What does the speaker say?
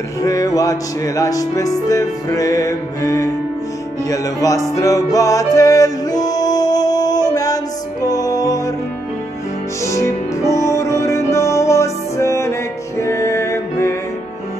Mereu același peste vreme, el va străbate lumea în zbor și pururi nouă să ne cheme.